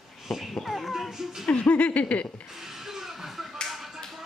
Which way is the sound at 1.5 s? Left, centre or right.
Left.